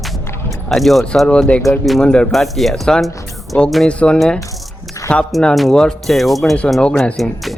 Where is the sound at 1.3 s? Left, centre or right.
Left.